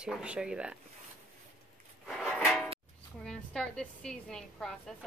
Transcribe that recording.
Here to show you that. We're going to start this seasoning process.